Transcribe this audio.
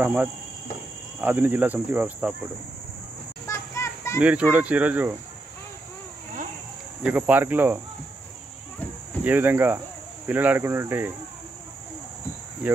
అహ్మద్, ఆధునిక జిల్లా సమితి వ్యవస్థాపకుడు. మీరు చూడొచ్చు ఈరోజు ఈ యొక్క పార్కులో ఏ విధంగా పిల్లలు ఆడుకున్నటువంటి ఈ.